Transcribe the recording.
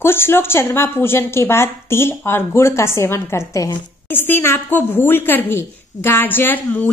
कुछ लोग चंद्रमा पूजन के बाद तिल और गुड़ का सेवन करते हैं। इस दिन आपको भूल कर भी गाजर,